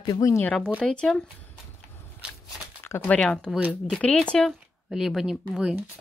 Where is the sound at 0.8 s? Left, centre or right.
Centre.